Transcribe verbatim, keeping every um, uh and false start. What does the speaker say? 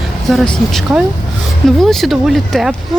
Зараз її чекаю. На вулиці доволі тепло.